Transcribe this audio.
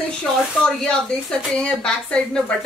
Short का। और ये आप देख सकते हैं बैक साइड में बटन।